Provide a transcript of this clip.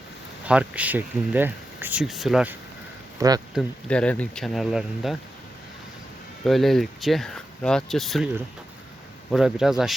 Park şeklinde küçük sular bıraktım derenin kenarlarında. Böylelikle rahatça suluyorum. Bura biraz aşağı.